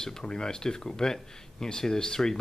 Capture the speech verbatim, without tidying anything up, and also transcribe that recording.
The probably most difficult bit. You can see there's three.